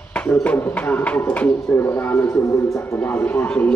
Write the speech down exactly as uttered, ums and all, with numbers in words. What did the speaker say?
និងសូមប្រកាសអង្គពួកទេវតានៅជុំវិញចក្រវាលទាំងអស់សូម។